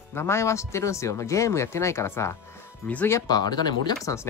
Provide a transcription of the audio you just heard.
名前は知ってるんすよ。まあ、ゲームやってないからさ。水着やっぱあれだね、盛りだくさんですね。